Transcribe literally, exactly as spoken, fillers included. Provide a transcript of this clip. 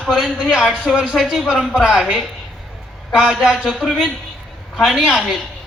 पर्यंत ही आठशे वर्षाची परंपरा आहे का ज्या चतुर्विध खाणी आहेत.